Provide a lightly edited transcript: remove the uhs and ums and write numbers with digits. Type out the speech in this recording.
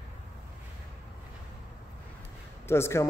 Does come